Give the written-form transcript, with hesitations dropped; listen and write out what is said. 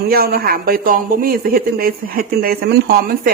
เหย้าเนาะค่ะ ใบตองบ่มี สิเฮ็ดจั่งใด เฮ็ดจั่งใดให้มันหอมมันแซ่บ